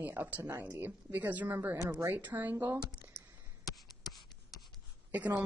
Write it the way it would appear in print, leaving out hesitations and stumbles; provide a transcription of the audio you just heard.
up to 90. Because remember, in a right triangle, it can only